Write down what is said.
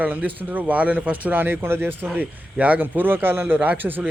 అందిస్తుంటారో వాళ్ళని ఫస్ట్ రానియకుండా చేస్తుంది. యాగం పూర్వకాలంలో రాక్షసులు.